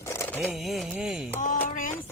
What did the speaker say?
Hey, hey, hey. Orange.